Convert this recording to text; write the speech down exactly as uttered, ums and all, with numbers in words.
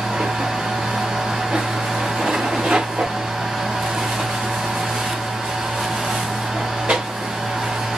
(no speech)